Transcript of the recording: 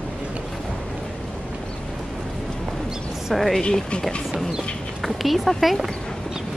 So you can get some cookies, I think.